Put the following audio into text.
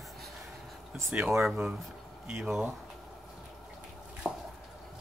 It's the orb of evil.